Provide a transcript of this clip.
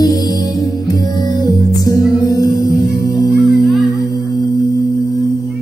Good to me.